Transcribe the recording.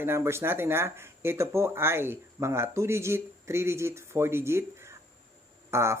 Numbers natin ha. Ito po ay mga 2-digit, 3-digit, 4-digit,